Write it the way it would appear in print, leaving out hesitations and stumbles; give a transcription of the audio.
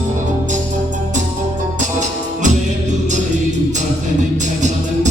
Malayattoor മലയിലും പ്രാർത്ഥനയ്ക്കായി.